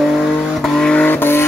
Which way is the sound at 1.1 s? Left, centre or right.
Left.